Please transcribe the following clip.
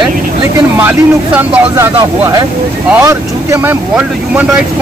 लेकिन माली नुकसान बहुत ज़्यादा हुआ है। और चूँकि मैं world human rights.